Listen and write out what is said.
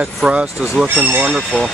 Frost is looking wonderful.